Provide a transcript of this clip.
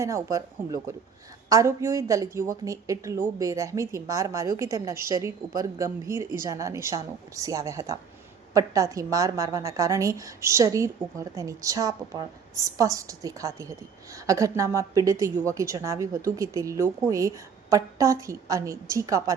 તેના ઉપર હુમલો કર્યો. આરોપીઓએ દલિત યુવકને એટલો બેરહેમીથી માર માર્યો કે તેમના શરીર ઉપર ગંભીર ઈજાના નિશાનો ઉપસી આવ્યા હતા. પટ્ટાથી માર મારવાના કારણે શરીર ઉપર તેની છાપ પણ સ્પષ્ટ દેખાતી હતી. આ ઘટનામાં પીડિત યુવકે જણાવ્યું હતું કે તે લોકોએ પટ્ટાથી અને ઢીકાપા.